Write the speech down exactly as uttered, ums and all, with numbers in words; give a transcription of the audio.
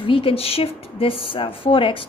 We can shift this uh, four x.